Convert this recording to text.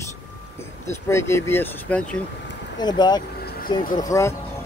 Disc brake ABS suspension in the back, same for the front.